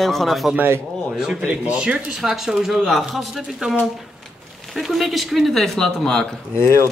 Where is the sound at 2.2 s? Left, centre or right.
Centre.